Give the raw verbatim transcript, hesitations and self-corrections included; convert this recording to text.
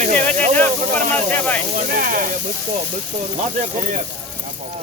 Super માલ છે ભાઈ. બસો બસો. માથે.